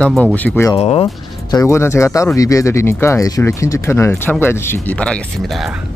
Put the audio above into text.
한번 오시고요. 자, 요거는 제가 따로 리뷰해 드리니까 애슐리 퀸즈 편을 참고해 주시기 바라겠습니다.